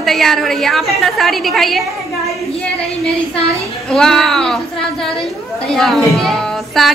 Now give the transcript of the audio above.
तैयार हो रही है। आप अपना साड़ी दिखाइए। ये रही मेरी साड़ी। वाह, ससुराल जा रही हूँ तैयार। साड़ी।